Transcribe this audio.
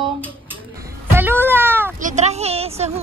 ¡Saluda! Le traje eso, es un